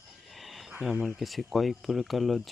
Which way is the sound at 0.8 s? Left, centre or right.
Centre.